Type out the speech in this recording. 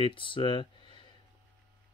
It's